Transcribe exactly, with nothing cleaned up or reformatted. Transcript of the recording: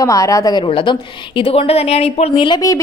ആരാധകരുള്ളതും. ഇതുകൊണ്ട് തന്നെയാണ് ഇപ്പോൾ നിലബേബി.